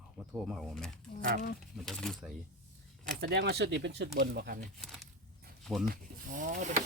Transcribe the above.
มาโทรมาเอาแม่ ครับ มันจะอยู่ใส อันแสดงว่าชุดนี้เป็นชุดบนบ่ครับเนี่ย บน อ๋อเป็น